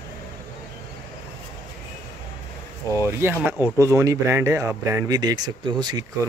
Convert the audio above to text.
और ये हमारा ऑटोजोन ही ब्रांड है, आप ब्रांड भी देख सकते हो। Seat cover.